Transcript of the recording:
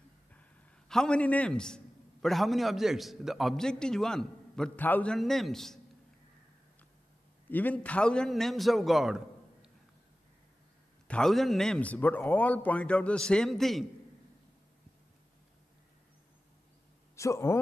How many names? But how many objects? The object is one, but 1,000 names. Even 1,000 names of God. 1,000 names, but all point out the same thing. So all